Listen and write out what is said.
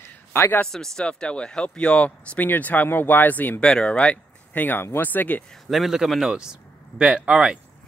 I got some stuff that will help y'all spend your time more wisely and better, all right? Hang on one second. Let me look at my notes. Bet. All right.